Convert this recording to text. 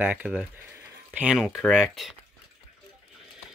Back of the panel correct.